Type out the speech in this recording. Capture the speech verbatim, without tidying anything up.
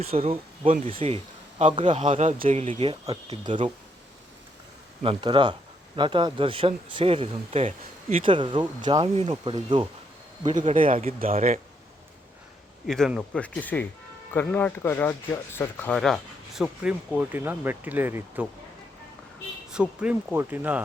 ಪೊಲೀಸರು ಬಂಧಿಸಿ ಅಗ್ರಹಾರ ಜೈಲಿಗೆ ಅಟ್ಟಿದ್ದರು. ನಂತರ ನಟ ದರ್ಶನ್ ಸೇರಿದಂತೆ ಇತರರು ಜಾಮೀನು ಪಡೆದು ಬಿಡುಗಡೆಯಾಗಿದ್ದಾರೆ. ಇದನ್ನು ಪ್ರಶ್ನಿಸಿ ಕರ್ನಾಟಕ ರಾಜ್ಯ ಸರ್ಕಾರ ಸುಪ್ರೀಂ ಕೋರ್ಟಿನ ಮೆಟ್ಟಿಲೇರಿತ್ತು. ಸುಪ್ರೀಂ ಕೋರ್ಟಿನ.